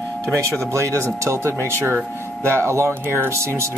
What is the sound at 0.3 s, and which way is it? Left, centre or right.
Speech, right.